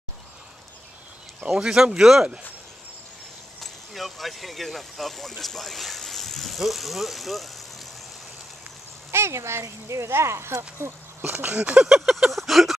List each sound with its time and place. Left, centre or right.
1.5 s speech: centre
3.6 s speech: centre
9.1 s speech: right
10.8 s speech: right
11.4 s speech: right
11.8 s a sound: centre